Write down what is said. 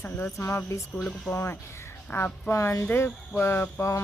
சந்தோஷமாக அப்படி ஸ்கூலுக்கு போவேன். அப்போ வந்து.